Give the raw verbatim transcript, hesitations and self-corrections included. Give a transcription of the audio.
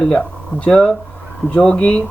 ಜ ಜೋಗಿ.